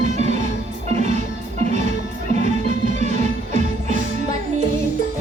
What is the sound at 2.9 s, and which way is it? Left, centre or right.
Music, right.